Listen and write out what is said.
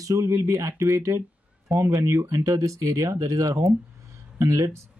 This rule will be activated formed when you enter this area, that is our home. And let's